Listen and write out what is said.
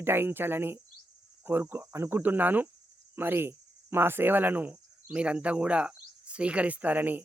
కేటాయించాలని అనుకుంటున్నాను. మరి మా సేవలను మీరంతా కూడా స్వీకరిస్తారని.